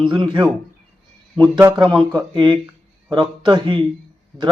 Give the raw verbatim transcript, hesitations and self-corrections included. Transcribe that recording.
समजून घेऊ. मुद्दा क्रमांक एक, रक्त ही.